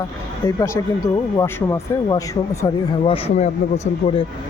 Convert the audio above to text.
এই পাশে কিন্তু ওয়াশরুম আছে, ওয়াশরুম সরি হ্যাঁ ওয়াশরুমে আপনি গোসল করে।